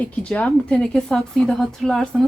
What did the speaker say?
Ekeceğim. Bu teneke saksıyı da hatırlarsanız.